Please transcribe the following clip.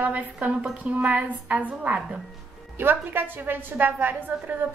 Ela vai ficando um pouquinho mais azulada. E o aplicativo ele te dá várias outras